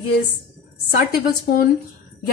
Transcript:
ये 7 टेबलस्पून।